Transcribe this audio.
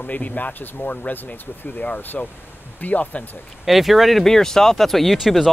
Maybe matches more and resonates with who they are. So be authentic. And if you're ready to be yourself, that's what YouTube is all